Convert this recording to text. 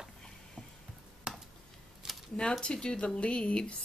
Now to do the leaves.